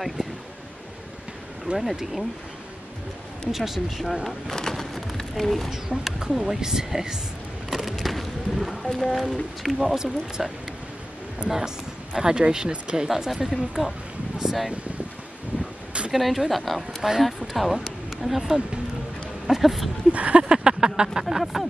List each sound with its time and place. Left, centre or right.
1.7 s speech: right
3.5 s a woman's voice: centre
4.6 s a sound: centre
5.7 s speech: centre
9.9 s speech: centre
14.4 s a sound: centre
16.1 s a woman's voice: centre
20.1 s a sound: right
20.4 s speech: centre